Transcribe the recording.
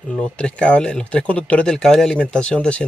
Los tres cables, los tres conductores del cable de alimentación de